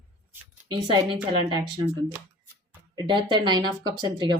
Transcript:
మీ side నుంచి ఎలాంటి action ఉంటుంది? Death and Nine of Cups and Three of.